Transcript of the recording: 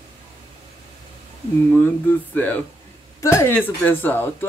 Mano do céu. Então é isso, pessoal. Tô